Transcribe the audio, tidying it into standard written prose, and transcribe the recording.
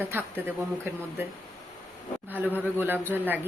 থাকতে দেবো মুখের মধ্যে। ভালোভাবে গোলাপ জল লাগিয়ে।